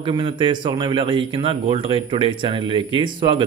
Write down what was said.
ഇന്നത്തെ സ്വർണ്ണവില അറിയിക്കുന്ന gold rate today ചാനലിലേക്ക് സ്വാഗതം.